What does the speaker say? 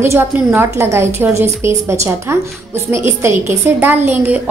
जो आपने नॉट लगाई थी और जो स्पेस बचा था उसमें इस तरीके से डाल लेंगे।